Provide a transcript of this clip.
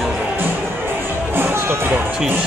Stuff you don't teach.